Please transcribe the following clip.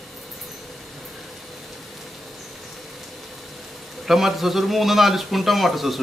Tomato sauce ഒരു 3-4 spoon tomato sauce.